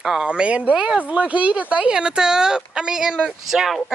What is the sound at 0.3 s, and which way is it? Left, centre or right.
Speech, right.